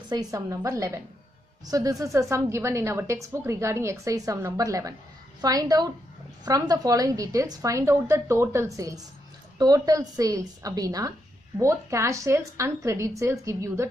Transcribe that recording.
Exercise sum number 11. So this is a sum given in our textbook regarding exercise sum number 11. Find out from the following details, find out the total sales. Total sales அப்படின்னா both cash sales and credit sales give you the